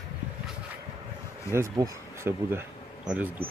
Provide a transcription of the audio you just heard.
Дасть Бог, все буде alles gut.